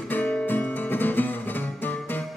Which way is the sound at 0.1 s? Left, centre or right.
Left.